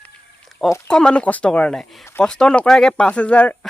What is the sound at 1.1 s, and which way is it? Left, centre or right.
Speech, left.